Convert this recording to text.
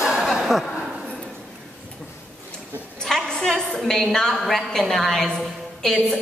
Texas may not recognize its